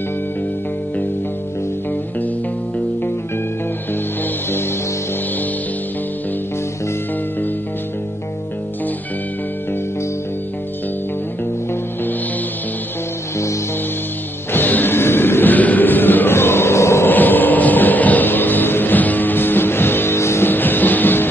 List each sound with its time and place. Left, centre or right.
14.5 s music: left
17.1 s music: left
20.4 s music: left